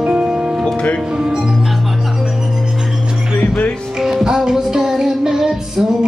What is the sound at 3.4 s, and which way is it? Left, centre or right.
Music, left.